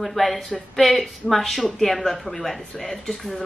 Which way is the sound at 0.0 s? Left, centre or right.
Centre.